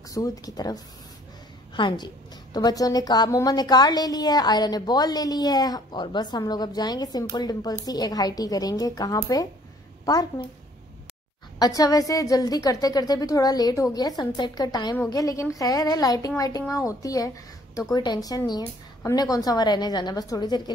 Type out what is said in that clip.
मकसूद की तरफ। हाँ जी, तो बच्चों ने कार, मोहम्मद ने कार ले ली है, आयरा ने बॉल ले ली है और बस हम लोग अब जाएंगे सिंपल डिम्पल सी एक हाई टी करेंगे। कहाँ पे? पार्क में। अच्छा वैसे जल्दी करते करते भी थोड़ा लेट हो गया, सनसेट का टाइम हो गया, लेकिन खैर है, लाइटिंग वाइटिंग वहाँ होती है तो कोई टेंशन नहीं है। हमने कौन सा वहाँ रहने जाना, बस थोड़ी देर के।